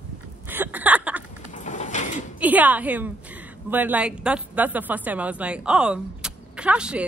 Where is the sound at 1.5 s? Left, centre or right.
Left.